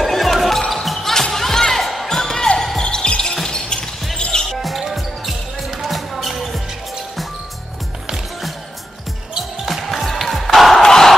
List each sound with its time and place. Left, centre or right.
0.0 s basketball bounce: centre
2.0 s music: centre
3.4 s basketball bounce: centre
4.2 s music: centre
4.5 s music: centre
5.9 s basketball bounce: centre
9.7 s music: centre
10.8 s a sound: centre